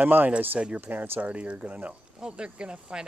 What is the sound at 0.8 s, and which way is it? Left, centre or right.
Speech, right.